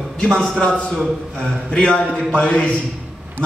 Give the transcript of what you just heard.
Демонстрацию реальной поэзии.